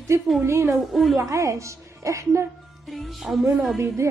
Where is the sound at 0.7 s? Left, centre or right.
Centre.